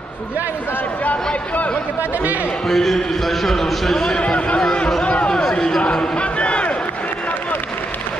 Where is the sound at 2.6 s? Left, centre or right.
Centre.